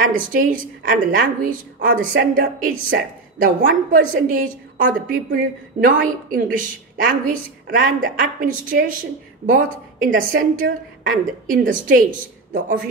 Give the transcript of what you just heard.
And the states and the language of the center itself. The 1% of the people knowing English language ran the administration both in the center and in the states. The